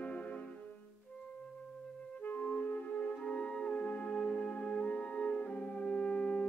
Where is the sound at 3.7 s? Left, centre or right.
Left.